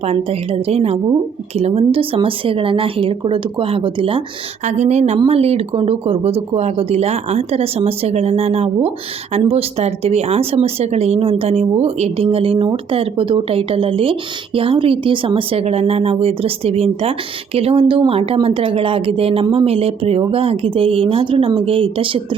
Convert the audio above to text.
ಅಂತ ಹೇಳಿದ್ರೆ ನಾವು ಕೆಲವೊಂದು ಸಮಸ್ಯೆಗಳನ್ನು ಹೇಳ್ಕೊಡೋದಕ್ಕೂ ಆಗೋದಿಲ್ಲ, ಹಾಗೆಯೇ ನಮ್ಮಲ್ಲಿ ಇಟ್ಕೊಂಡು ಕೊರಗೋದಕ್ಕೂ ಆಗೋದಿಲ್ಲ. ಆ ಥರ ಸಮಸ್ಯೆಗಳನ್ನು ನಾವು ಅನುಭವಿಸ್ತಾ ಇರ್ತೀವಿ. ಆ ಸಮಸ್ಯೆಗಳೇನು ಅಂತ ನೀವು ಎಡ್ಡಿಂಗಲ್ಲಿ ನೋಡ್ತಾ ಇರ್ಬೋದು, ಟೈಟಲಲ್ಲಿ ಯಾವ ರೀತಿ ಸಮಸ್ಯೆಗಳನ್ನು ನಾವು ಎದುರಿಸ್ತೀವಿ ಅಂತ. ಕೆಲವೊಂದು ಮಾಟ ಮಂತ್ರಗಳಾಗಿದೆ, ನಮ್ಮ ಮೇಲೆ ಪ್ರಯೋಗ ಆಗಿದೆ, ಏನಾದರೂ ನಮಗೆ ಹಿತಶತ್ರು.